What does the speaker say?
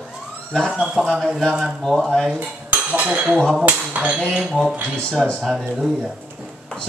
Lahat ng pangangailangan mo ay makukuha mo in the name of Jesus. Hallelujah.